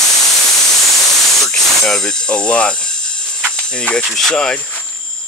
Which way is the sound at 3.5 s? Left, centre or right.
Centre.